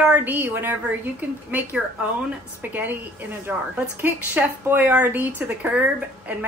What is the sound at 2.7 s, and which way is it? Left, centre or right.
A woman's voice, centre.